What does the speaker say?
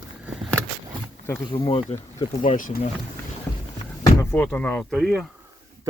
Також ви можете це побачити на фото на алтарі.